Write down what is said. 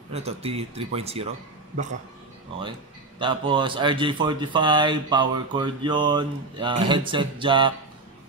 Ano to? 3.0? Baka. Okay. Tapos RJ45, power cord yun, headset jack.